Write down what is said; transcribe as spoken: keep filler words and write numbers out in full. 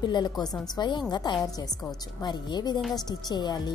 పిల్లల కోసం స్వయంగా తయారు చేసుకోవచ్చు. మరి ఏ విధంగా స్టిచ్ చేయాలి?